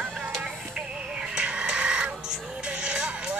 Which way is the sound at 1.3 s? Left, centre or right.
Centre.